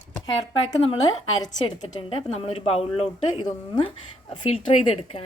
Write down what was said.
Hair pack നമ്മൾ അരച്ചെടുത്തിട്ടുണ്ട്. അപ്പോൾ നമ്മളൊരു ബൗളിലോട്ട് ഇതൊന്ന് ഫിൽട്ടർ ചെയ്തെടുക്കുകയാണ്.